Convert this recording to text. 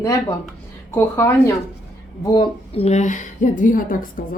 Неба, кохання, бо Ядвіга так сказала.